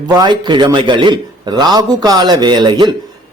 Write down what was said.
செவ்வாய்க்கிழமைகளில் ராகு கால வேளையில்.